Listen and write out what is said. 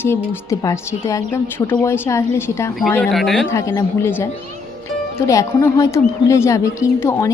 বুঝতে পারছে। তো একদম ছোট বয়সে আসলে সেটা হয় না, মনে থাকে না, ভুলে যায়। তোর এখনও হয়তো ভুলে যাবে, কিন্তু অনেক।